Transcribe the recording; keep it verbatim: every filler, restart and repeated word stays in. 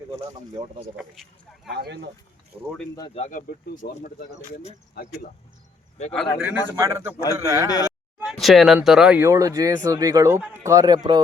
ಇದೆಲ್ಲ ನಮ್ಮ ಲೇಔಟ್ದಾಗ ಅದಾವ. ನಾವೇನು ರೋಡಿಂದ ಜಾಗ ಬಿಟ್ಟು ಗೌರ್ಮೆಂಟ್ ಜಾಗದಾಗೇನು ಹಾಕಿಲ್ಲ. ಬೇಕಾದ್ರೆ ಡ್ರೈನೇಜ್ ಮಾಡ್ರಂತ ಕೊಟ್ರ. ಚರ್ಚೆಯ ನಂತರ ಏಳು ಜೆಸಿಬಿಗಳು ಕಾರ್ಯಪ್ರವೃತ್ತವಾಗಿವೆ.